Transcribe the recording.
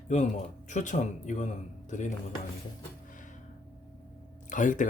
이거는 뭐 추천 이거는 드리는 건 아니고 가격대가.